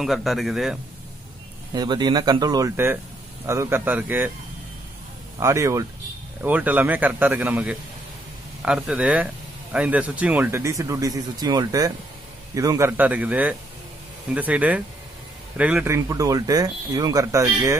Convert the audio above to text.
கரெக்டாக இருக்குது. இது பார்த்தீங்கன்னா கண்ட்ரோல் வோல்ட்டு அதுவும் கரெக்டாக இருக்குது. ஆடியோ வோல்ட் எல்லாமே கரெக்டாக இருக்குது நமக்கு. அடுத்தது இந்த சுவிட்சிங் volt, DC to DC சுவிட்சிங் வோல்ட்டு இதுவும் கரெக்டாக இருக்குது. இந்த side regulator input volt இதுவும் கரெக்டாக இருக்குது.